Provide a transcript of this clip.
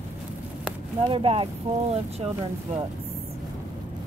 Another bag full of children's books.